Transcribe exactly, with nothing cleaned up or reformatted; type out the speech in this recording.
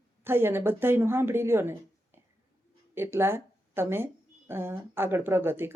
થઈ અને બધાયનું સાંભળી લ્યો ને એટલા તમે આગળ પ્રગતિ.